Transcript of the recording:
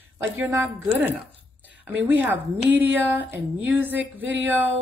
Like you're not good enough. I mean, we have media and music video.